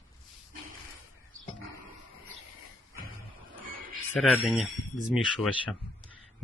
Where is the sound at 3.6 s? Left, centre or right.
Right.